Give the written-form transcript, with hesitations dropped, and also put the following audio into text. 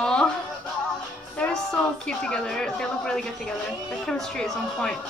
They're so cute together. They look really good together. Their chemistry is on point.